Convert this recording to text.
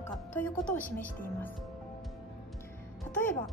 かということを示しています。例えば、